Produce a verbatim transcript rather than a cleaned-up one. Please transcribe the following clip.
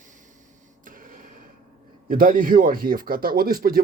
І далі Георгіївка. Та вони сподіваються,